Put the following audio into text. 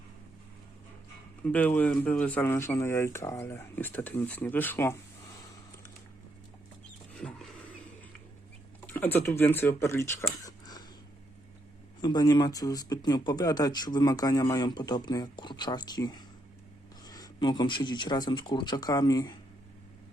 Były zalężone jajka, ale niestety nic nie wyszło. No. A co tu więcej o perliczkach? Chyba nie ma co zbytnio opowiadać. Wymagania mają podobne jak kurczaki. Mogą siedzieć razem z kurczakami.